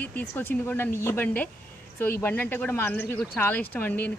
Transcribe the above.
తీసుకొచ్చింది కూడా నన్ను ఈ బండే. సో ఈ బండి అంటే కూడా మా అందరికీ కూడా చాలా ఇష్టం అండి.